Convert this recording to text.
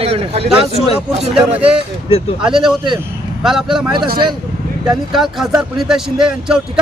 काल सोलापूर जिल्ह्यामध्ये आलेले होते. काल आपल्याला माहीत असेल, त्यांनी काल खासदार प्रणिती शिंदे यांच्यावर टीका.